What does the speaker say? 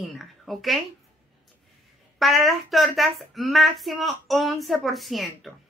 ¿Ok? Para las tortas, máximo 11%.